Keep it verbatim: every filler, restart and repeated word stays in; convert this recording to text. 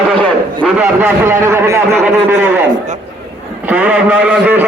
যদি আপনি আপনি লাইনে যাবেন না, আপনি ওখান থেকে বেরিয়ে যান। সৌরভ।